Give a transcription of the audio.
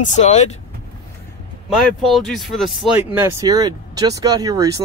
Inside, my apologies for the slight mess here. It just got here recently.